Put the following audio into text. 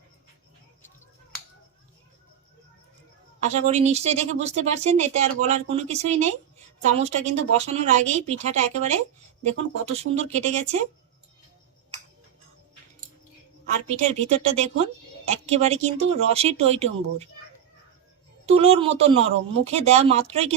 আশা করি নিশ্চয়ই দেখে বুঝতে পারছেন, এতে আর বলার কোনো কিছুই নেই। চামচটা কিন্তু বসানোর আগেই পিঠাটা একেবারে দেখুন কত সুন্দর কেটে গেছে। আর পিঠের ভিতরটা দেখুন একেবারে কিন্তু রসে টইটম্বুর, তুলোর মতো নরম, মুখে দেওয়া মাত্রই।